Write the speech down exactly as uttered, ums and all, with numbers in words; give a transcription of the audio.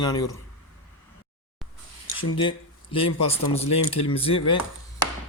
inanıyorum. Şimdi lehim pastamızı, lehim telimizi ve